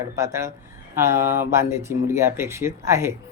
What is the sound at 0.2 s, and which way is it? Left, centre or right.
Speech, centre.